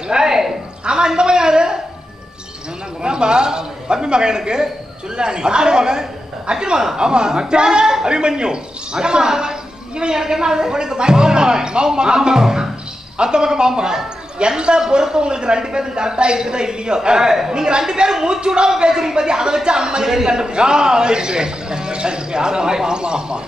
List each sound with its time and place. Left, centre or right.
0.1 s a man's voice: centre
3.0 s a man's voice: right